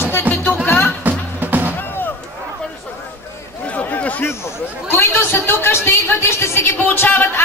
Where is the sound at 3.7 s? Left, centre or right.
Left.